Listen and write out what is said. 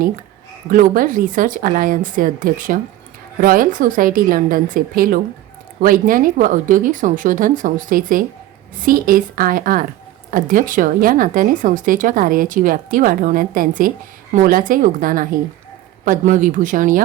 Global research अलायन्सचे अध्यक्ष, royal society लंडनचे fellow, वैज्ञानिक व औद्योगिक संशोधन संस्थेचे CSIR अध्यक्ष या नात्याने संस्थेच्या कार्याची व्याप्ती वाढवण्यात त्यांचे मोलाचे योगदान आहे. पद्मविभूषण या.